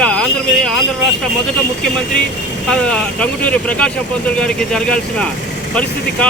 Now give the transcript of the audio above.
ఆంధ్ర రాష్ట్ర మొదటి ముఖ్యమంత్రి టంగుటూరి ప్రకాశం పంతులు గారికి జరగాల్సిన పరిస్థితి.